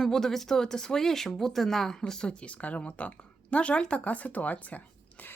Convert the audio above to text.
Буду відстоювати своє, щоб бути на висоті, скажімо так. На жаль, така ситуація.